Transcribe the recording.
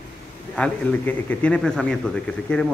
El que tiene pensamientos de que se quiere